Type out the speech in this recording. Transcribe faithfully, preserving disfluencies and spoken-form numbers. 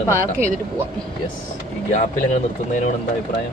Park ചെയ്തിട്ട് പോവാം. Yes, ഈ ഗ്യാപ്പിൽ അങ്ങനെ നിർത്തുന്നതിനോട് എന്താ അഭിപ്രായം?